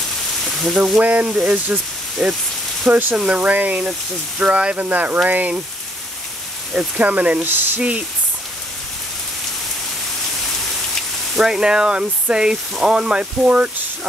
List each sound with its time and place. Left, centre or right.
0.5 s frying: centre
0.9 s speech: right
2.2 s speech: centre
2.9 s speech: right
3.3 s speech: right
6.7 s speech: right
7.4 s speech: right
11.3 s speech: centre